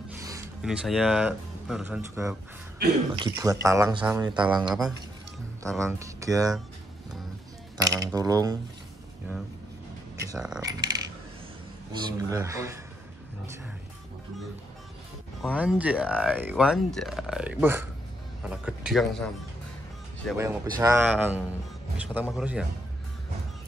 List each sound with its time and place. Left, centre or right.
0.1 s rub: centre
0.7 s speech: centre
4.6 s speech: centre
7.7 s a sound: centre
10.2 s speech: centre
15.4 s speech: centre
20.3 s speech: centre